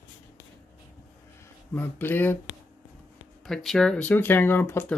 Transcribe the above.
My blade picture. It's okay, I'm going to put the